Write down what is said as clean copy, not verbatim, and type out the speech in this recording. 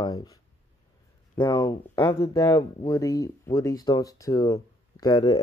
Now, after that, Woody starts to gather.